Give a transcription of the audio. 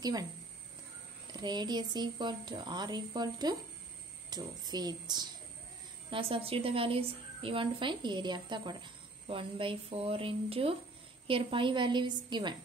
Given radius equal to r equal to 2 feet. Now substitute the values. We want to find the area of the quadrant. 1 by 4 into, here pi value is given.